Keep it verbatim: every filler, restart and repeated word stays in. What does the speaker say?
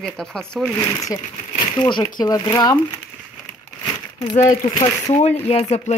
Это фасоль, видите, тоже килограмм. За эту фасоль я заплатила.